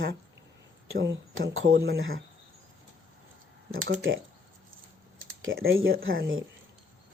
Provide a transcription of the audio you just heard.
ช่วงทางโคนมันนะคะ เราก็แกะได้เยอะค่ะนี่